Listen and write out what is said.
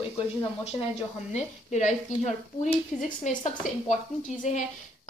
Equation of motion है जो हमने डिराइव की हैं और पूरी फिजिक्स में सबसे इंपॉर्टेंट चीज़ें हैं।